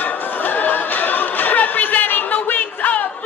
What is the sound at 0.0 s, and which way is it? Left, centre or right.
Music, left.